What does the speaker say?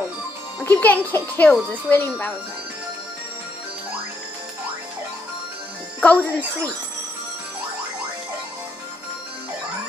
I keep getting killed. It's really embarrassing. Golden sweet.